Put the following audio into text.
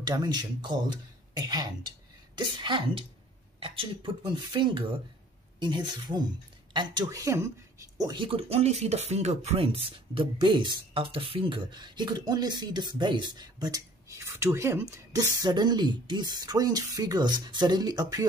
Dimension called a hand. This hand actually put one finger in his room, and to him, he could only see the fingerprints, the base of the finger. He could only see this base, but to him, these strange figures suddenly appeared.